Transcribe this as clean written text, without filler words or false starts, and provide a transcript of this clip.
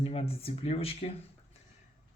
Знімати ці плівочки.